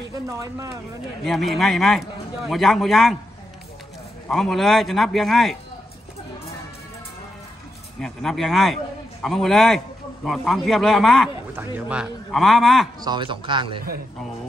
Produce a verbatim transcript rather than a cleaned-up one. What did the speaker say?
ก็น้อยมากแล้วเนี่ย เนี่ยมีอีกไหมอีกไหมหมดยังหมดยัง เอามาหมดเลยจะนับเรียงให้ เนี่ยจะนับเรียงให้เอามาหมดเลยหนอดตังค์เพียบเลยเอามา โอ้ยตังค์เยอะมาก เอามามา ซอยไปสองข้างเลย โอ้